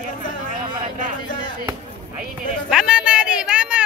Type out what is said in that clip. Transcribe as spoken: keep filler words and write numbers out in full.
Vamos, Mari, vamos.